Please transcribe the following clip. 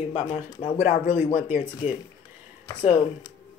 About my what I really want there to get. So.